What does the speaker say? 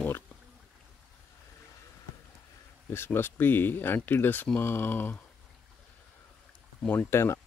More. This must be Antidesma montana.